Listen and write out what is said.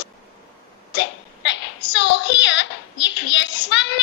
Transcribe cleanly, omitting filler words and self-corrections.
Right. So here if S1